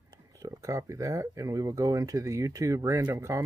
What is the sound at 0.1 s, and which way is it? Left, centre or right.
Speech, centre.